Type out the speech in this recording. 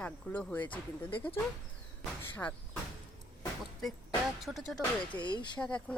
শাকগুলো হয়েছে কিন্তু দেখেছো, শাক প্রত্যেকটা ছোট ছোট হয়েছে। এই শাক এখন।